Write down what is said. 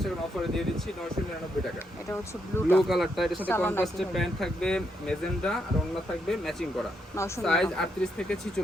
অফারে দিয়ে দিচ্ছি 999 টাকা। এটা হচ্ছে ব্লু। ব্লু কালারটা, এটার সাথে কন্ট্রাস্টে প্যান্ট থাকবে মেজেন্ডা আর ওড়না থাকবে ম্যাচিং করা। সাইজ 38 থেকে 46।